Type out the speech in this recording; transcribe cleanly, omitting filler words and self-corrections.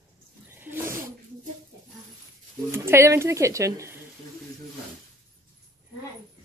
Take them into the kitchen.